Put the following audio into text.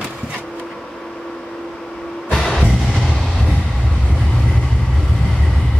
(no speech)